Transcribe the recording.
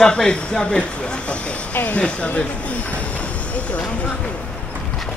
下辈子，下辈子，下辈子。哎，酒。